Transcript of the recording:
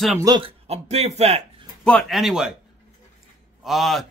Look, I'm big fat. But anyway,